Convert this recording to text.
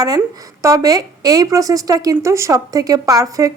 পারেন, তবে এই প্রসেসটা কিন্তু সব থেকে পারফেক্ট।